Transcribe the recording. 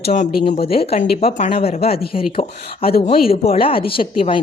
அப்படிங்கும்போது கண்டிப்பாக பண வரவு அதிகரிக்கும். அதுவும் இது போல் அதிசக்தி வாய்ந்த.